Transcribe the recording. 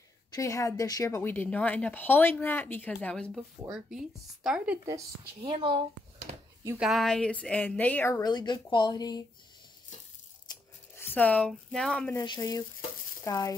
Trey had this year, but we did not end up hauling that because that was before we started this channel, you guys, and they are really good quality. So now I'm going to show you guys.